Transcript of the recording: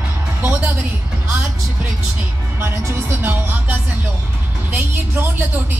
Godavari arch bridge ని మనం చూస్తున్నాం. ఆకాశంలో 1000 డ్రోన్లతోటి.